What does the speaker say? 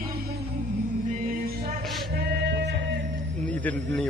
इधर नहीं।